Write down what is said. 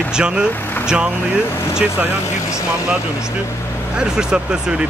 Canı, canlıyı hiçe sayan bir düşmanlığa dönüştü. Her fırsatta söyledim.